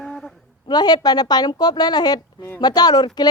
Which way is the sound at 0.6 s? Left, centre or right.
Left.